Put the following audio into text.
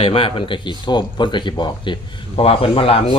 มาเพิ่นก็สิโทรเพิ่นก็สิบอกสิเพราะว่าเพิ่นมาลามงัว